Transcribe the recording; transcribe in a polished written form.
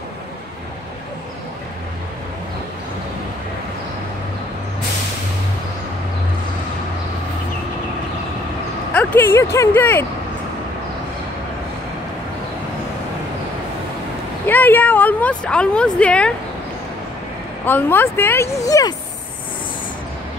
Okay, you can do it. Yeah, almost there. Almost there, yes.